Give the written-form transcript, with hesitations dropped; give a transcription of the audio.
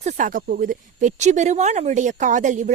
Success ஆக போகுது, வெற்றி பெறுமா நம்மளுடைய காதல். இவ்வளவு.